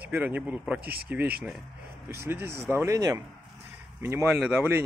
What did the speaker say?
Теперь они будут практически вечные. То есть следите за давлением. Минимальное давление.